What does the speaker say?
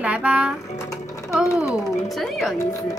来吧。哦，真有意思。